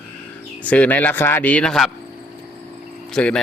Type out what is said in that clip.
ซื้อในราคาดีนะครับ ซื้อใน